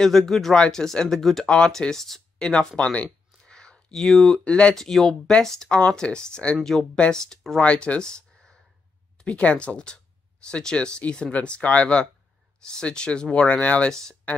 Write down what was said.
The good writers and the good artists enough money. You let your best artists and your best writers be cancelled, such as Ethan Van Sciver, such as Warren Ellis,